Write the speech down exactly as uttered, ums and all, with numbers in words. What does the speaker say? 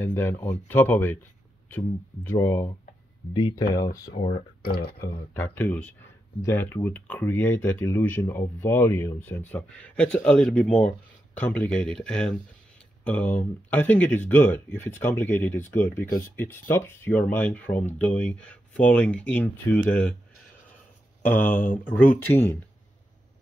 And then on top of it to draw details or uh, uh, tattoos that would create that illusion of volumes and stuff. It's a little bit more complicated, and um, I think it is good. If it's complicated, it's good, because it stops your mind from doing falling into the uh, routine.